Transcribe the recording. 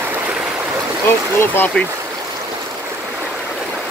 Oh, a little bumpy.